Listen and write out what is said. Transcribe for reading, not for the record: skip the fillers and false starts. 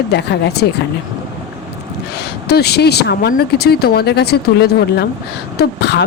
দেখা গেছে এখানে। তো সেই সামান্য কিছুই তোমাদের কাছে তুলে ধরলাম। তো।